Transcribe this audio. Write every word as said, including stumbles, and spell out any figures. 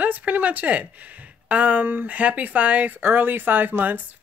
That's pretty much it. Um, happy five, early five months.